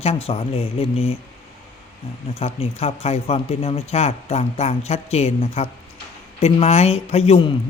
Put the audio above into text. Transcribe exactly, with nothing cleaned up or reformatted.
ช่างสอนเลยเล่มนี้ นะครับนี่คาบไข่ความเป็นธรรมชาติต่างๆ ชัดเจนนะครับ เป็นไม้พยุง